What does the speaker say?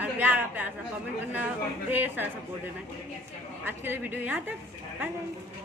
प्यारा प्यारा सा कमेंट करना, ढेर सारा सपोर्ट देना। आज के लिए वीडियो यहाँ तक, बाय बाय।